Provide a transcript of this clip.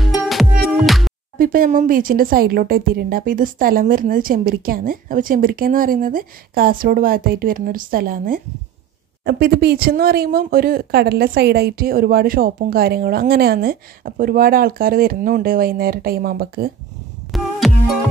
അപ്പോൾ ഇപ്പോൾ നമ്മൾ ബീച്ചിന്റെ സൈഡിലോട്ട് എത്തിയിട്ടുണ്ട്. അപ്പോൾ ഇത് സ്ഥലം വരുന്നത് ചെമ്പിരിക്കാണ്. അപ്പോൾ ചെമ്പിരിക്ക എന്ന് പറയുന്നത് കാസർഗോഡ് ഭാഗത്തായിട്ട് വരുന്നൊരു സ്ഥലമാണ്. അപ്പോൾ ഇത് ബീച്ചെന്ന് പറയുമ്പം ഒരു കടലിന്റെ സൈഡായിട്ട് ഒരുപാട് ഷോപ്പും കാര്യങ്ങളും അങ്ങനെയാണ്. അപ്പോൾ ഒരുപാട് ആൾക്കാർ വരുന്നുണ്ട് വൈകുന്നേരം ടൈം ആകുമ്പോൾക്ക്.